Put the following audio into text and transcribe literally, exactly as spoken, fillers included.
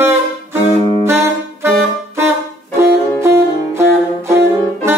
(no speech)